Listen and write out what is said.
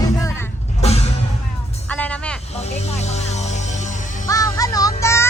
อะไรนะแม่ บอกเด็กหน่อยเขามาเอา มาเอาขนมเด้อ